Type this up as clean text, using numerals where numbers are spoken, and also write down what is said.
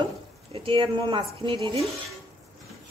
এতিয়া ইয়াত মই মাছখিনি দি দিম।